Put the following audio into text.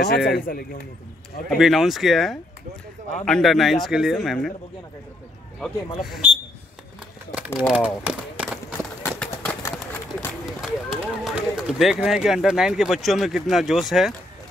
जैसे अभी अनाउंस किया है अंडर 9 के लिए मैम ने। ओके, मला फोन। वाह, तो देख रहे हैं कि अंडर 9 के बच्चों में कितना जोश है।